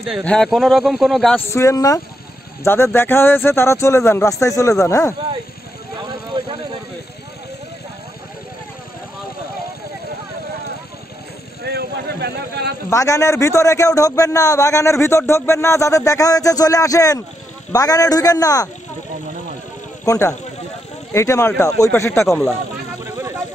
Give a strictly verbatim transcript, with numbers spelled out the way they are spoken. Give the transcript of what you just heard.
হ্যাঁ, কোনো রকম কোনো গাছ ছুঁয়েন না, যাদের দেখা হয়েছে তারা চলে যান, রাস্তায় চলে যান। হ্যাঁ, বাগানের ভিতরে কেউ ঢুকবেন না, বাগানের ভিতর ঢুকবেন না, যাদের দেখা হয়েছে চলে আসেন, বাগানে ঢুকেন না। কোনটা? এইটা মালটা, ওই পাশেরটা কমলা।